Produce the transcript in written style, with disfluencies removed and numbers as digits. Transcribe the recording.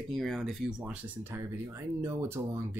Sticking around if you've watched this entire video. I know it's a long video.